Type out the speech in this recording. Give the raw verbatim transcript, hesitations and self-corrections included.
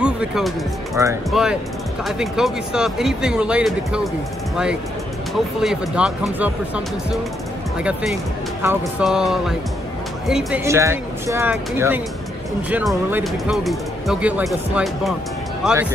Move the Kobe's. Right. But I think Kobe stuff, anything related to Kobe, like hopefully if a doc comes up or something soon, like I think Pau Gasol, like anything, anything, Shaq, Shaq, anything yep. in general related to Kobe, they'll get like a slight bump. Obviously.